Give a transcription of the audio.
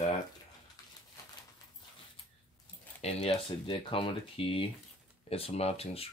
That. And yes, it did come with a key. It's a mounting screw.